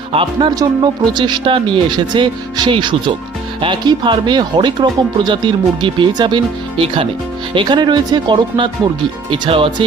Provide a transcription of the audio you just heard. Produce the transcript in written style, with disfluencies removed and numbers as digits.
আপনার জন্য প্রচেষ্টা নিয়ে এসেছে সেই সুযোগ। একই ফার্মে হরেক রকম প্রজাতির মুরগি পেয়ে যাবেন এখানে। এখানে রয়েছে করকনাথ মুরগি, এছাড়াও আছে।